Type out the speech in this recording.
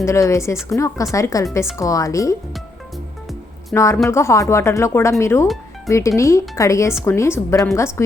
ఇందులో వేసేసుకుని ఒక్కసారి కలిపేసుకోవాలి. నార్మల్గా హాట్ వాటర్లో కూడా మీరు వీటిని కడిగేసుకుని శుభ్రంగా.